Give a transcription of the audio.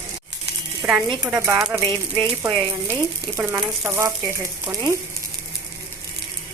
ఇప్పుడు అన్నీ కూడా బాగా వేగిపోయాయండి. ఇప్పుడు మనం స్టవ్ ఆఫ్ చేసేసుకొని.